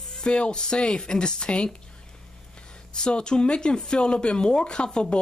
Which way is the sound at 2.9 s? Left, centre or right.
Centre.